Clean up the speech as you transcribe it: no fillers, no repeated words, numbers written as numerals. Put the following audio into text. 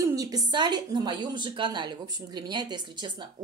Вы мне писали на моем же канале. В общем, для меня это, если честно,